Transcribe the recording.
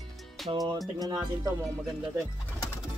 So tingnan natin to, mukhang maganda to eh.